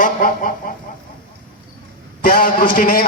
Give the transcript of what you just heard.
त्या दृष्टीने.